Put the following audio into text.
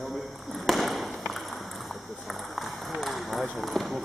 Ouais, j'aime.